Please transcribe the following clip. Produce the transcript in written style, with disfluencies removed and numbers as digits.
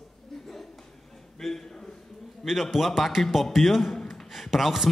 Mit ein paar Packel Papier braucht's